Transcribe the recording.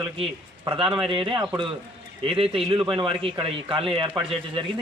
ప్రధానమైన ఏరియా. అప్పుడు ఏదైతే ఇల్లులు పోయిన వారికి ఇక్కడ ఈ కాలనీ ఏర్పాటు చేయడం జరిగింది.